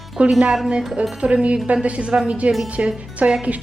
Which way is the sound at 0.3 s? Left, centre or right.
Right.